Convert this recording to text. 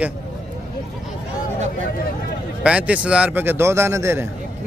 35,000 रुपये के दो दाने दे रहे हैं।